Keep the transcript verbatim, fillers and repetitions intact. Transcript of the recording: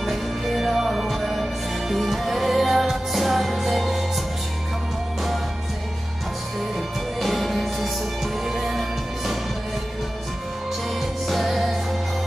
Make it all work. We headed out on Sunday, said you'd come on Monday. I stayed up waiting, anticipating, and somebody was chasing.